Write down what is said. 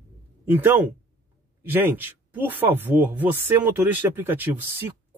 Então, gente, por favor, você motorista de aplicativo, se